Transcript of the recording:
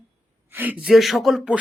যে সকল।